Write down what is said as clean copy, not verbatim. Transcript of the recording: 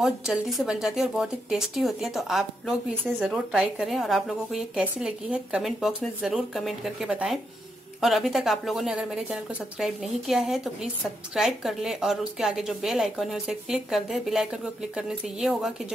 बहुत जल्दी से बन जाती है और बहुत ही टेस्टी होती है। तो आप लोग भी इसे ज़रूर ट्राई करें और आप लोगों को ये कैसी लगी है कमेंट बॉक्स में ज़रूर कमेंट करके बताएं। और अभी तक आप लोगों ने अगर मेरे चैनल को सब्सक्राइब नहीं किया है तो प्लीज़ सब्सक्राइब कर ले और उसके आगे जो बेल आइकन है उसे क्लिक कर दे। बेल आइकन को क्लिक करने से ये होगा कि जो